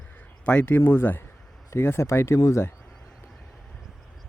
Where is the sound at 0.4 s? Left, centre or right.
Left.